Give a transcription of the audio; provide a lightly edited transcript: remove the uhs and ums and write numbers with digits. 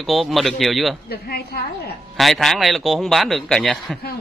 Cô mà được nhiều chưa? Được 2 tháng rồi ạ. 2 tháng nay là cô không bán được cả nhà. Không.